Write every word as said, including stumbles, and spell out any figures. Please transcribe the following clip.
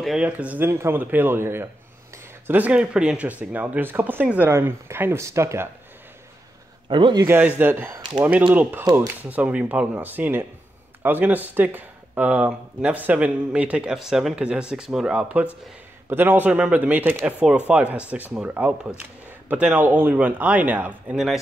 Area, because it didn't come with a payload area. So this is gonna be pretty interesting. Now, there's a couple things that I'm kind of stuck at. I wrote you guys that, well, I made a little post, and some of you have probably not seen it. I was gonna stick uh, an F seven Matek F seven because it has six motor outputs. But then I also remember the Matek F four oh five has six motor outputs. But then I'll only run iNav, and then I